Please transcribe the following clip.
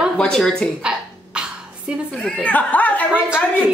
What's your take? See, this is the thing. Every time you